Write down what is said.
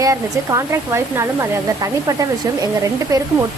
இருந்துச்சு. கான்ட்ராக்ட் ஒய்ஃப்னாலும் அது எங்க தனிப்பட்ட விஷயம், எங்க ரெண்டு பேருக்கும்.